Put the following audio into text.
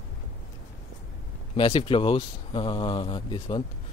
Massive clubhouse, this one.